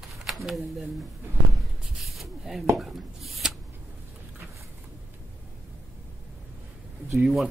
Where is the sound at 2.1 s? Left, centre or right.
Centre.